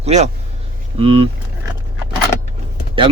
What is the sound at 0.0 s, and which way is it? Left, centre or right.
Speech, right.